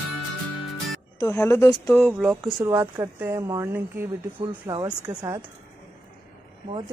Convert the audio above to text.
तो हेलो दोस्तों, ब्लॉग की शुरुआत करते हैं मॉर्निंग की ब्यूटीफुल फ्लावर्स के साथ। बहुत ही।